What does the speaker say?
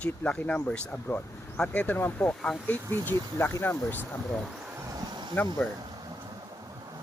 Lucky numbers abroad. At ito naman po ang 8-digit lucky numbers abroad. Number.